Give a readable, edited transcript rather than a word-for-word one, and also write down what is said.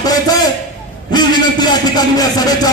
पाठवायचं, ही विनंती या ठिकाणी या सभेच्या.